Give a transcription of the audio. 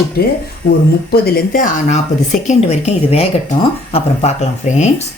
ஒரு 30லேருந்து 40 செகண்ட் வரைக்கும் இது வேகட்டும். அப்புறம் பார்க்கலாம் ஃப்ரெண்ட்ஸ்.